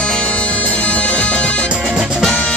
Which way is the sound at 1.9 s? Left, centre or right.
Centre.